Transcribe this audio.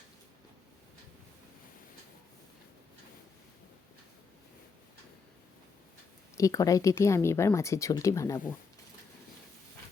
এই কড়াইটিতে আমি এবার মাছের ঝোলটি বানাবো।